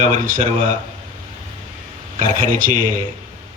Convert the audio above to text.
वरील सर्व कारखान्याचे.